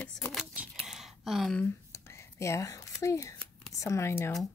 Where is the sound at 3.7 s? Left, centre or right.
Left.